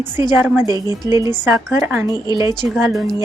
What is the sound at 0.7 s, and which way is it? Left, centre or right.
Speech, centre.